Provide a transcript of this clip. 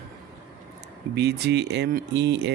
BGMEA.